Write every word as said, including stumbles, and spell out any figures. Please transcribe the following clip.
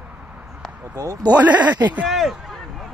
Or both? Boleh.